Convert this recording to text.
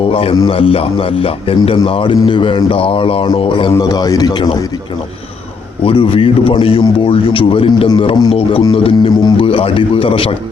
എന്നല്ല, എന്റെ നാടിന് വേണ്ട ആളാണോ എന്നതായിരിക്കണം. ഒരു വീട് പണിയുമ്പോൾ ചുവരിന്റെ നിറം നോക്കുന്നതിന് മുമ്പ് അടിത്തറ.